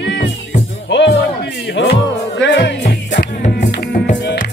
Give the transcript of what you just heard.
होली हो गई।